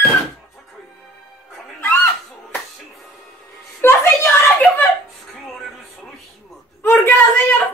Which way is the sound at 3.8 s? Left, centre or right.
Left.